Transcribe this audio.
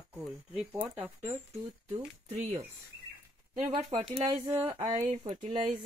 Repot after 2 to 3 years. Then about fertilizer, I fertilize.